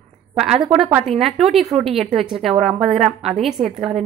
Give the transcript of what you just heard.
இப்போ அது கூட பார்த்தீங்கன்னா டூட்டி ஃப்ரூட்டி எடுத்து வச்சுருக்கேன் ஒரு 50 கிராம், அதையும் சேர்த்துக்கலாம்.